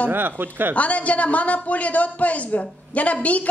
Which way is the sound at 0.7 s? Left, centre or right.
Left.